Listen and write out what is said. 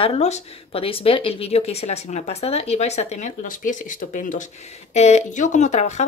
Podéis ver el vídeo que hice la semana pasada y vais a tener los pies estupendos. Yo como trabajaba